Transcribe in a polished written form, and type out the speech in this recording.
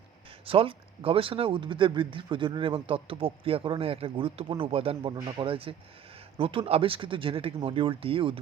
Salk গবেষণায় উদ্ভিদের বৃদ্ধি, প্রজনন এবং তথ্য প্রক্রিয়াকরণের একটা গুরুত্বপূর্ণ উপাদান বর্ণনা করা হয়েছে। নতুন আবিষ্কৃত জেনেটিক মডিউলটি।